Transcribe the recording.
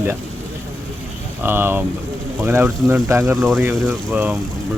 ഇല്ല. മംഗലാപുരത്ത് നിന്ന് ടാങ്കർ ലോറി ഒരു.